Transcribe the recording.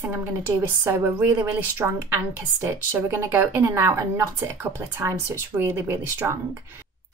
Thing I'm going to do is sew a really, really strong anchor stitch. So we're going to go in and out and knot it a couple of times so it's really, really strong.